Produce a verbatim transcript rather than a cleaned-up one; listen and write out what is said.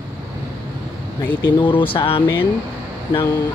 Na itinuro sa amin ng